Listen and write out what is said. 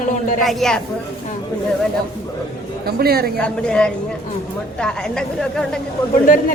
കരിയാപ്പ്, പിന്നെ വല്ല കമ്പിളി നാരങ്ങ, മുട്ട, എന്തെങ്കിലുമൊക്കെ ഉണ്ടെങ്കിൽ കൊണ്ടുവരും. കൊണ്ടുവരുന്ന.